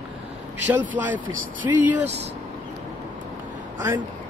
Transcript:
Shelf life is 3 years, and